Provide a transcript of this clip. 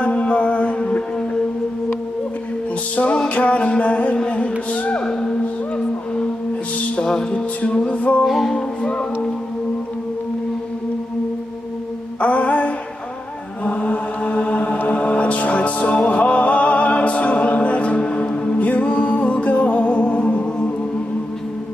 Mind, and some kind of madness has started to evolve. I tried so hard to let you go.